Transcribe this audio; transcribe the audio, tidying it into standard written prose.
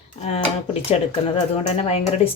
പിടിച്ചെടുക്കുന്നത്. അതുകൊണ്ട് തന്നെ ഭയങ്കര.